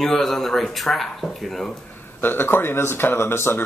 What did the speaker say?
Knew I was on the right track, you know. The accordion is a kind of a misunderstood.